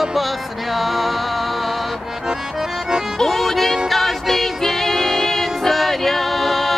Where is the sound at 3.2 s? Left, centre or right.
Centre.